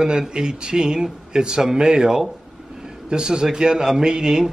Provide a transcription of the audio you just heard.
2018. It's a male. This is again a mating.